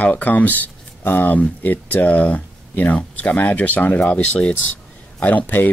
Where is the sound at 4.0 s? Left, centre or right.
Centre.